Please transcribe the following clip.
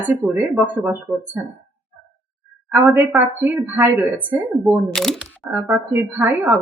গাজীপুরে বসবাস করছেন। আমাদের পাত্রীর ভাই রয়েছে, বোন নেই। পাত্রীর ভাই।